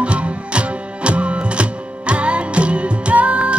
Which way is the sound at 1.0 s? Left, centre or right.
Right.